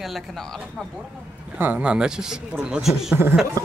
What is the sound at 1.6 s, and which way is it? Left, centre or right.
Speech, centre.